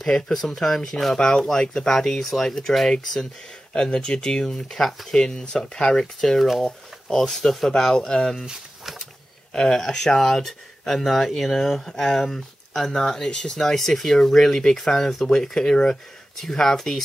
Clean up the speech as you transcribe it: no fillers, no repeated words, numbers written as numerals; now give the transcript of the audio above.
paper sometimes, you know, about like the baddies, like the Dregs and the Judoon captain sort of character, or stuff about Ashad and that, you know, and it's just nice if you're a really big fan of the Whittaker era to have these